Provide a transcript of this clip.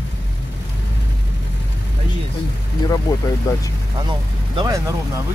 А есть. Не работает датчик. А ну, давай на ровно.